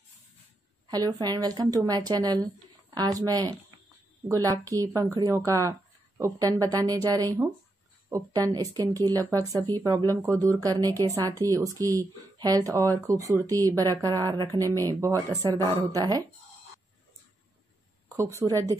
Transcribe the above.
Hello friend, welcome to my channel. आज मैं गुलाब की पंखुड़ियों का उपटन बताने जा रही हूँ। उपटन स्किन की लगभग सभी प्रॉब्लम को दूर करने के साथ ही उसकी हेल्थ और खूबसूरती बरकरार रखने में बहुत असरदार होता है। खूबसूरत।